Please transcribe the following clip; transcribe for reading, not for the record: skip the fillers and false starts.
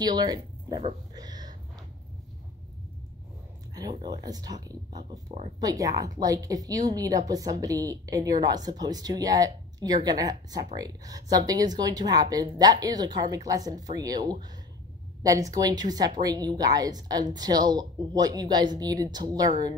Healer, never. I don't know what I was talking about before. But yeah, like if you meet up with somebody and you're not supposed to yet, you're gonna separate. Something is going to happen. That is a karmic lesson for you that is going to separate you guys until what you guys needed to learn.